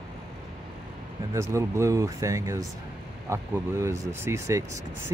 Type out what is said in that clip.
And this little blue thing is aqua blue, is the